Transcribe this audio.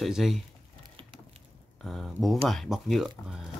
Sợi dây, bố vải bọc nhựa và.